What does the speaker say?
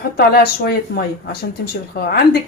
حط عليها شوية مية عشان تمشي في الخلاط. عندك.